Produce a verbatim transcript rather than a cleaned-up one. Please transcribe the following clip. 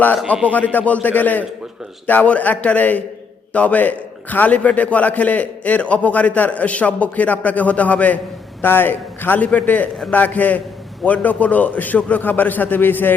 কলার অপকারিতা বলতে গেলে তেমন একটা নেই, তবে খালি পেটে কলা খেলে এর অপকারিতার সম্মুখীন আপনাকে হতে হবে। তাই খালি পেটে না খেয়ে অন্য কোনো শুকনো খাবারের সাথে মিশিয়ে।